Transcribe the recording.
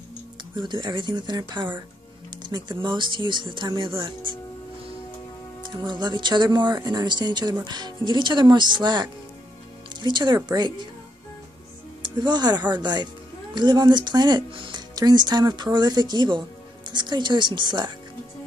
We will do everything within our power to make the most use of the time we have left. And we'll love each other more and understand each other more and give each other more slack. Give each other a break. We've all had a hard life. We live on this planet during this time of prolific evil. Let's cut each other some slack.